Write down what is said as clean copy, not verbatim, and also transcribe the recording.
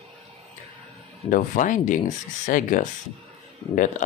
The findings suggest that